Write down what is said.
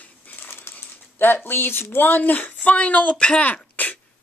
That leaves one final pack.